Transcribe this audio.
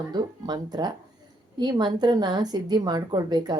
ಒಂದು ಮಂತ್ರ. ಈ ಮಂತ್ರನ ಸಿದ್ಧಿ ಮಾಡ್ಕೊಳ್ಬೇಕಾದ್ರೆ.